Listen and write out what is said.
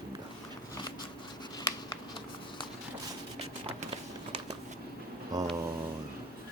어.